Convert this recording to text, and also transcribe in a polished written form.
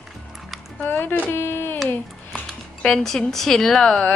เฮ้ยดูดิ เป็นชิ้นๆเล